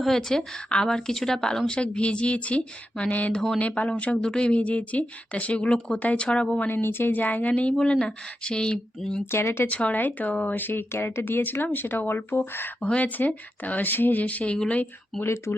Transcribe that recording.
হয়েছে। আবার কিছুটা পালং শাক ভিজিয়েছি, মানে ধনে পালং শাক দুটোই ভিজিয়েছি। তা সেগুলো কোথায় ছড়াবো, মানে নিচেই জায়গা নেই বলে না সেই ক্যারেটে ছড়াই। তো সেই ক্যারেটে দিয়েছিলাম, সেটা অল্প হয়েছে। তো সেইগুলোই বলে তুলে।